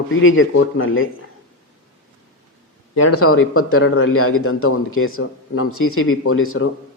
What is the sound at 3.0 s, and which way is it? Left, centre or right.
Speech, left.